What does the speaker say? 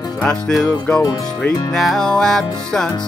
I still go to sleep now after sunset.